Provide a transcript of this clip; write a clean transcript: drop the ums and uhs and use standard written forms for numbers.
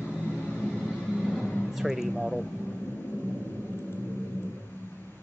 3D model.